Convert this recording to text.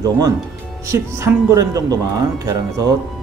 종은 13g 정도만 계량해서.